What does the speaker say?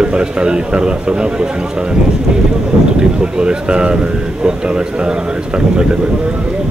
Para estabilizar la zona, pues no sabemos cuánto tiempo puede estar cortada esta ronda de Teruel.